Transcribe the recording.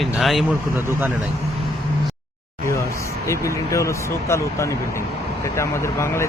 না, এমন কোনো দোকানে নাই। এই বিল্ডিংটা হলো সোকাল উতানি বিল্ডিং। এটা আমাদের বাংলাদেশ।